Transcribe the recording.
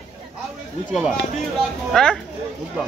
Which rubber? Eh? Which one?